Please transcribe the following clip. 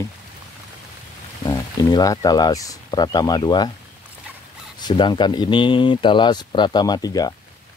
Nah, inilah talas Pratama 2. Sedangkan ini talas Pratama 3.